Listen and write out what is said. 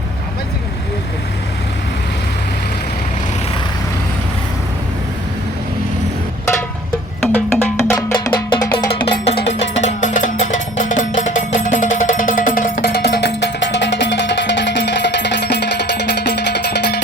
(no speech)